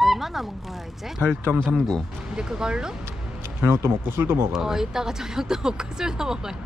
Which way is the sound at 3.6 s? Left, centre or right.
Right.